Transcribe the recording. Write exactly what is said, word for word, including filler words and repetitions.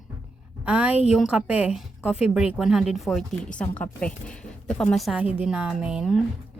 Ay yung kape. Coffee break, one hundred forty. Isang kape. Ito pamasahe din namin.